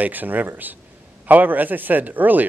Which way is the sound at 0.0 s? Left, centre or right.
Right.